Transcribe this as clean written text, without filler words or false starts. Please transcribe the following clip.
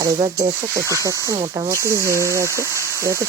আর এবার দেখো কচু শাকটা মোটামুটি হয়ে গেছে। যেহেতু।